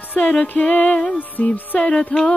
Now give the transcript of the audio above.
Սերը քեզ, իմ սերը։